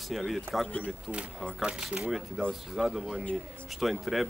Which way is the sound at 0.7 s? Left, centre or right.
Left.